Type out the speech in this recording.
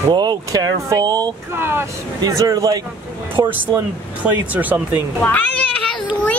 Whoa, careful. Oh my gosh. These are like porcelain plates or something. And it has